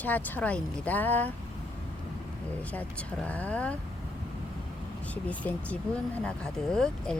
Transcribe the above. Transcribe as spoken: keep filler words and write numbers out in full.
샤 철화입니다. 엘샤 철화 십이 센티미터 분 하나 가득.